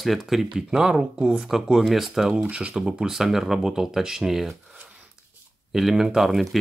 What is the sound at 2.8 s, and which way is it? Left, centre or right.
Speech, centre.